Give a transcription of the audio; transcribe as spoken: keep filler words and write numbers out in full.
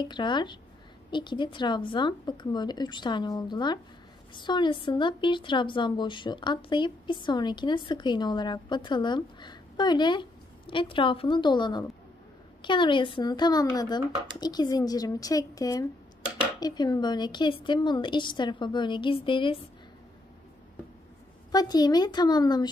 Tekrar ikili trabzan. Bakın böyle üç tane oldular. Sonrasında bir trabzan boşluğu atlayıp bir sonrakine sık iğne olarak batalım. Böyle etrafını dolanalım. Kenar oyasını tamamladım. İki zincirimi çektim. İpimi böyle kestim. Bunu da iç tarafa böyle gizleriz. Patiğimi tamamlamış.